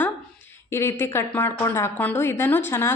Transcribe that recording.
ಈ ರೀತಿ ಕಟ್ ಮಾಡ್ಕೊಂಡು ಹಾಕ್ಕೊಂಡು ಇದನ್ನು ಚೆನ್ನಾಗಿ.